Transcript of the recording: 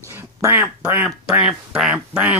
Bam, bam, bam, bam, bam.